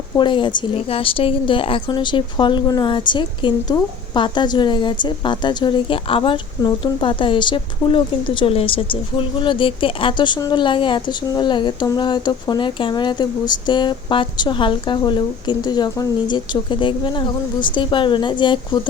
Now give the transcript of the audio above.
পড়ে গেছিলো। এই গাছটায় কিন্তু এখনও সেই ফলগুলো আছে, কিন্তু পাতা ঝরে গেছে। পাতা ঝরে গিয়ে আবার নতুন পাতা এসে ফুলও কিন্তু চলে এসেছে। ফুলগুলো দেখতে এত সুন্দর লাগে, এত সুন্দর লাগে, তোমরা হয়তো ফোনের ক্যামেরাতে বুঝতে পারছো হালকা হলেও, কিন্তু যখন নিজের চোখে দেখবে না তখন বুঝতেই পারবে না যে কোথায়।